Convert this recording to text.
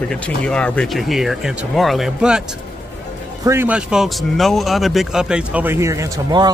We continue our adventure here in Tomorrowland, but pretty much, folks, no other big updates over here in Tomorrowland.